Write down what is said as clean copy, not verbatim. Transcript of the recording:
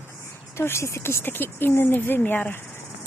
To już jest jakiś taki inny wymiar.